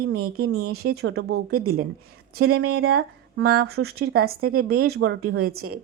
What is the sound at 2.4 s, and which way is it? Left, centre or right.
Speech, right.